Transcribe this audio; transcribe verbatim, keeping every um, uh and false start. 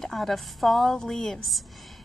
Out of fall leaves.